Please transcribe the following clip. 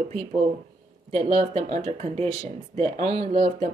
People that love them under conditions, that only love them.